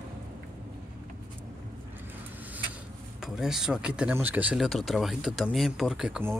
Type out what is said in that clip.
Por eso aquí tenemos que hacerle otro trabajito también, porque como